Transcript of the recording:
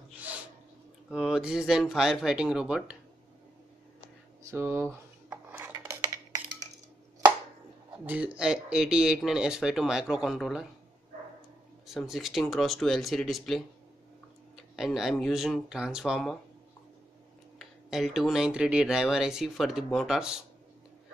This is then firefighting robot. So this AT89S52 microcontroller, some 16x2 LCD display, and I'm using transformer, L293D driver IC for the motors.